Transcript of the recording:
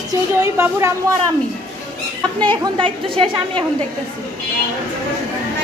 ওই বাবুর আম্মু আর আমি। আপনি এখন দায়িত্ব শেষ, আমি এখন দেখতেছি।